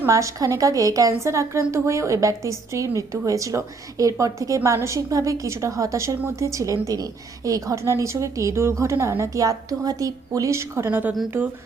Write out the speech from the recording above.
মাসখানেক আগে ক্যান্সার আক্রান্ত হয়ে ওই ব্যক্তির স্ত্রীর মৃত্যু হয়েছিল। এরপর থেকে মানসিকভাবে কিছুটা হতাশার মধ্যে ছিলেন তিনি। এই ঘটনা নিছক একটি দুর্ঘটনা নাকি আত্মঘাতী, পুলিশ ঘটনা তদন্ত।